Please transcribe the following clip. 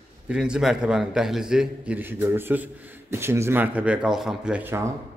Birinci mərtəbənin dəhlizi, girişi görürsüz. İkinci mərtəbəyə qalxan pilləkən.